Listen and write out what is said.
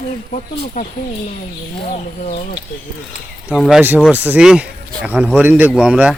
কত লোক আছে না লোকের অভাব আছে। তো আমরা এসে পড়ছি, এখন হরিণ দেখবো আমরা।